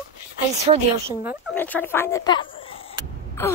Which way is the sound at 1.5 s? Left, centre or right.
Centre.